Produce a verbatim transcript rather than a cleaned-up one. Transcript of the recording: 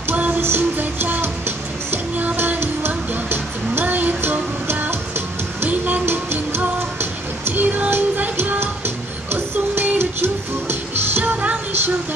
我的心在跳，想要把你忘掉，怎么也做不到。蔚蓝的天空，有几朵云在飘。我送你的祝福，你收到没收到？